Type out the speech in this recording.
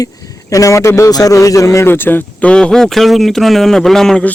એના માટે બહુ સારું રિઝલ્ટ મળ્યું છે. તો હું ખેડૂત મિત્રોને તમે ભલામણ કરશો?